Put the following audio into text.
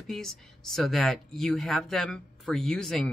So that you have them for using.